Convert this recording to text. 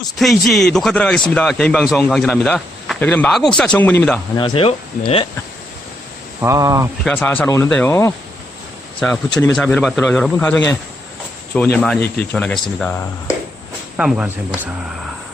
스테이지 녹화 들어가겠습니다. 개인방송 강진아입니다. 여기는 마곡사 정문입니다. 안녕하세요. 네. 아, 비가 살살 오는데요. 자, 부처님의 자비를 받들어 여러분 가정에 좋은 일 많이 있길 기원하겠습니다. 나무관세음보살.